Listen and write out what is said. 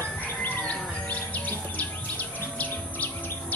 (no speech)